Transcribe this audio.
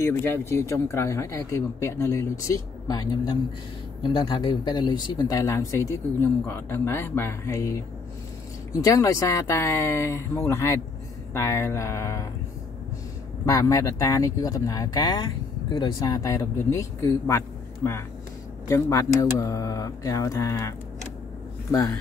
បច្ចេកវិទ្យាចុងក្រោយហើយដែលគេបំពាក់នៅលើ Lexus បាទខ្ញុំដឹងថាគេបំពាក់នៅ Lexus ប៉ុន្តែឡានផ្សេងទៀតគឺខ្ញុំក៏អត់ដឹងដែរបាទហើយអញ្ចឹងដោយសារតែមូលហេតុដែលបាទ map data នេះគឺអត់ដំណើរការគឺដោយសារតែរថយន្តនេះគឺបាត់បាទអញ្ចឹងបាត់នៅគេហៅថាបាទ។